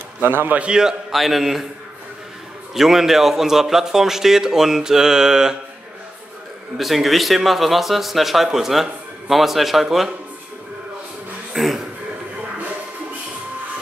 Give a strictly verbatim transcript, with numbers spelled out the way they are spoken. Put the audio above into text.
Dann haben wir hier einen Jungen, der auf unserer Plattform steht und äh, ein bisschen Gewichtheben macht. Was machst du? Snatch High Pulls, ne? Mach mal Snatch High Pull.